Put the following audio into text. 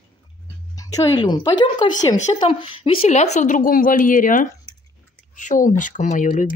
Че, Илюн, пойдем ко всем. Все там веселятся в другом вольере, а? Солнышко мое любимое.